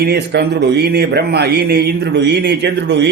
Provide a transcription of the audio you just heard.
ఈయనే స్కందుడు, ఈయనే బ్రహ్మ, ఈయనే ఇంద్రుడు, ఈయనే చంద్రుడు.